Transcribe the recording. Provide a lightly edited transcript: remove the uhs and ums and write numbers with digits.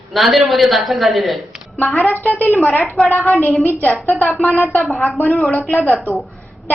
नांदेडमध्ये दाखल झालेले आहेत. महाराष्ट्रातील मराठवाडा हा नेहमीच जास्त तापमानाचा भाग म्हणून ओळखला जातो.